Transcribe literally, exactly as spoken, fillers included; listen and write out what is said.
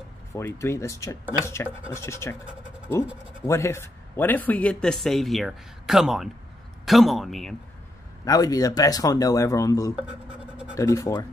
forty-three. Let's check. Let's check. Let's just check. Ooh, what if, what if we get the save here? Come on. Come on, man. That would be the best hundo ever on blue. thirty-four.